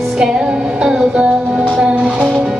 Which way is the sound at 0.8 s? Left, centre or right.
Centre.